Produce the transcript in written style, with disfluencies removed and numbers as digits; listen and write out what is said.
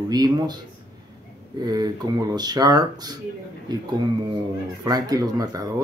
Tuvimos como los Sharks y como Frankie los Matadores.